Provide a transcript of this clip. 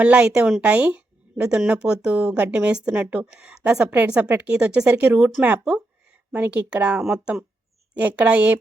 అయితే ఉంటాయి. దున్నపోతు గడ్డి మేస్తున్నట్టు అలా సపరేట్ సపరేట్కి. ఇది వచ్చేసరికి రూట్ మ్యాప్. మనకి ఇక్కడ మొత్తం ఎక్కడ ఏ.